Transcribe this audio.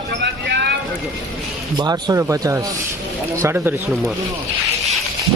1250, 37 number.